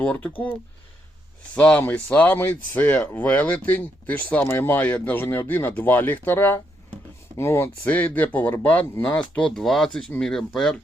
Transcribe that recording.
Тортику. Самий-самий це велетень. Те ж саме має навіть не один, а два ліхтара. О, це йде повербанк на 120 мА.